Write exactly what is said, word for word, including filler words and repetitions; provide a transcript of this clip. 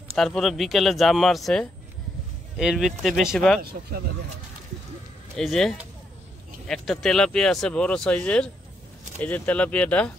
তারপরে বিকেলে জাম মারছে, এর ভিত্তে বেশিরভাগ। এই যে একটা তেলাপিয়া আছে বড় সাইজের, এই যে তেলাপিয়াটা।